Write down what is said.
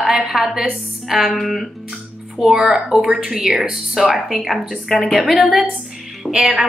I've had this for over 2 years, so I think I'm just gonna get rid of it. And I